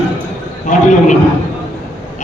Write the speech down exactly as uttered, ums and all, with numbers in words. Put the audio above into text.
పార్టీలో ఉన్నప్పుడు.